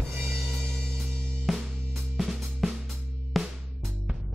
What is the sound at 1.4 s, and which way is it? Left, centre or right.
Music, centre.